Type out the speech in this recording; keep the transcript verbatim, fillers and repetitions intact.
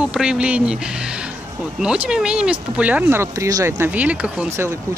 Проявлении. Вот. Но, тем не менее, место популярно, народ приезжает на великах, вон целый куча.